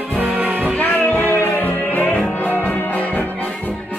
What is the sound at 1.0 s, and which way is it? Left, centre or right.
Music, left.